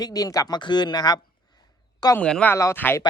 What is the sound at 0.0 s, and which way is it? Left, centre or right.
Speech, left.